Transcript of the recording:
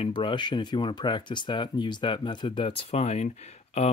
Brush, and if you want to practice that and use that method, that's fine.